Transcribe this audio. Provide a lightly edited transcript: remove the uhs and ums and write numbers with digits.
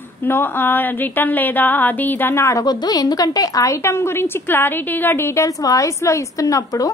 No return లేదా అది ఇదని అడగొద్దు. ఎందుకంటే ఐటమ్ గురించి క్లారిటీగా డీటెయిల్స్ వాయిస్లో ఇస్తున్నప్పుడు.